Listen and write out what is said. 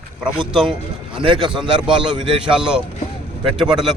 ప్రభుత్వం అనేక సందర్భాల్లో విదేశాల్లో పెట్టుబడులకు.